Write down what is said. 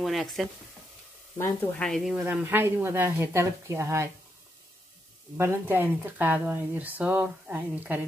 Wanaagsan. Maanta waxaan idin wadaa, maxaa idin wadaa? Dalabkii ahaay, ballantii aan idinka qaado, aan idin soor aan idin karin.